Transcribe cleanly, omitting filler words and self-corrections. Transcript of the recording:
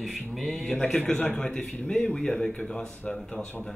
Filmés. Il y en a quelques-uns qui ont été filmés, oui, grâce à l'intervention d'un